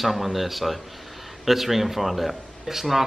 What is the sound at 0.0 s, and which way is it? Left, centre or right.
Speech, centre.